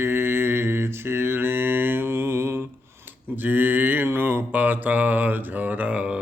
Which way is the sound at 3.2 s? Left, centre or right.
Right.